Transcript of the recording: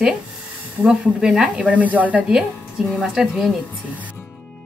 পুরো ফুটবে না। এবার আমি জলটা দিয়ে চিংড়ি মাছটা ধুয়ে নিচ্ছি।